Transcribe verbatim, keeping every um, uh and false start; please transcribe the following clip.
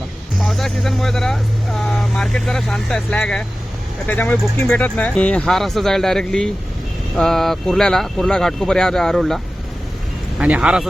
पावसाळा सीझनमुळे जरा मार्केट जरा शांत आहे, स्लॅक आहे, तर त्याच्यामुळे बुकिंग भेटत नाही. आणि हा रस्ता जाईल डायरेक्टली कुर्ल्याला, कुर्ला घाटकोपर या रोडला आणि हा रस्ता.